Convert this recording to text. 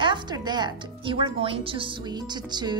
After that, you are going to switch to